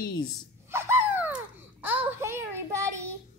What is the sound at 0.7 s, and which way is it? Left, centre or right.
Babbling, centre.